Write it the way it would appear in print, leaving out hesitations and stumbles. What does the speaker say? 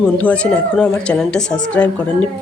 বন্ধু আছেন এখনও আমার চ্যানেলটা সাবস্ক্রাইব করেননি,